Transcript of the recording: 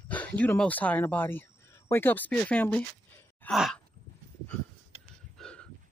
You the most high in the body. Wake up, spirit family. Ah.